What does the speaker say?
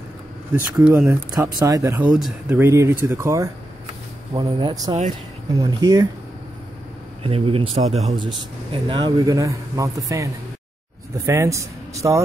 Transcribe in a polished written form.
The screw on the top side that holds the radiator to the car. One on that side and one here. And then we're going to install the hoses. And now we're going to mount the fan. So the fan's installed.